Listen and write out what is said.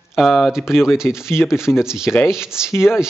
Die Priorität 4 befindet sich rechts hier. Ich